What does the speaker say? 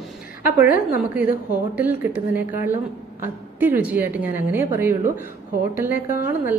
അപ്പോൾ നമുക്കിത് ഹോട്ടലിൽ കിട്ടുന്നതിനേക്കാളും അതിരുചിയായിട്ട്, ഞാൻ അങ്ങനെ പറയുള്ളൂ, ഹോട്ടലിനേക്കാളും നല്ല